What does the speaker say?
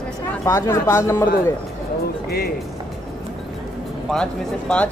5 में से 5 नंबर दोगे? ओके, 5 में से 5।